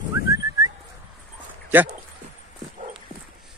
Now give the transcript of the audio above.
Gel.